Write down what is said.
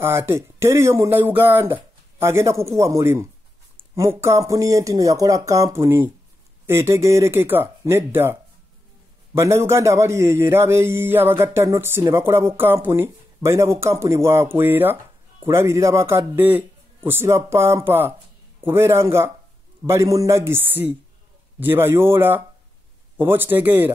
Ate teriyo Munnayuganda agenda kukuwa mulimu mu kampuni ye nti no yakola kampuni etegeerekeka. Nedda. Bannayuganda abali eyo era abeeyiiya, abagatta notisi ne bakola bukampuni, balina bukampuni bwakwera, kulabirira bakadde, kusiba pampa, kubeera nga bali mu nagisi gye bayoola, oba okitegeera.